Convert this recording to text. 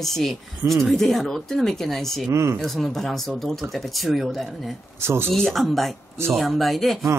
し、一人でやろうっていうのもいけないし、そのバランスをどうとってやっぱり重要だよね。そうそうそう。いい塩梅。いい塩梅で。